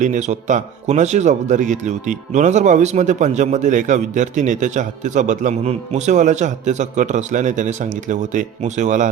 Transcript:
स्वतः खुनाची जबाबदारी घेतली होती. 2022 मध्ये पंजाबमधील एका विद्यार्थी नेत्याच्या हत्येचा बदला म्हणून मुसेवालाच्या हत्येचा कट रचल्याने त्याने सांगितले होते. मुसेवाला.